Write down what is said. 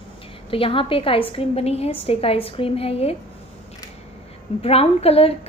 तो यहाँ पे एक आइसक्रीम बनी है, stick ice cream है ये। Brown colour.